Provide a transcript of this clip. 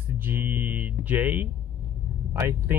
XGJ, I think.